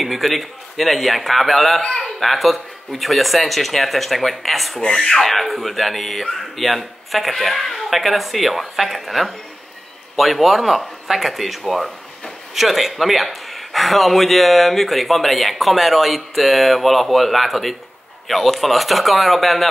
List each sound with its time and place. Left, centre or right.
0.0 s speech: centre
1.8 s a sound: centre
2.1 s speech: centre